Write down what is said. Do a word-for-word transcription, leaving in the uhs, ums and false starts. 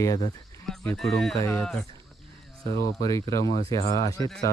येतात, इकडून काही येतात. सर्व परिक्रमा असे हा असेच.